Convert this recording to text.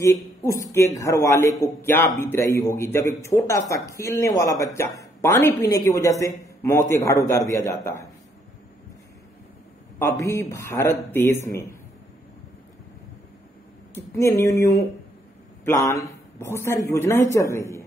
ये उसके घर वाले को क्या बीत रही होगी जब एक छोटा सा खेलने वाला बच्चा पानी पीने की वजह से मौत के घाट उतार दिया जाता है। अभी भारत देश में कितने new new plan, बहुत सारी योजनाएं चल रही है।